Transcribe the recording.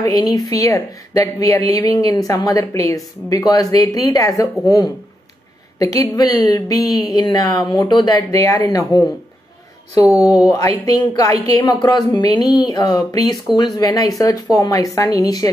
Any fear that we are living in some other place, because they treat as a home. The kid will be in a motto that they are in a home. So I think I came across many preschools when I searched for my son initially.